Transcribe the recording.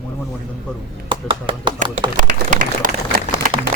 मन वंदन करून सर्वांचं स्वागत करतो.